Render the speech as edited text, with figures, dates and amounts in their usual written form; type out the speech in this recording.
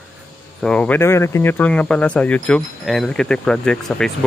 So by the way, Ricky Neutron nga pala sa YouTube and Ricky Tech Project sa Facebook.